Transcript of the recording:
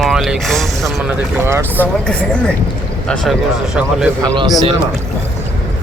আলাইকুম সম্মানিত ভিউয়ার্স, আশা করছি সকলে ভালো আছেন।